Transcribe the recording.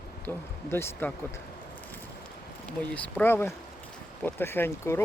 То десь так от мої справи потихеньку.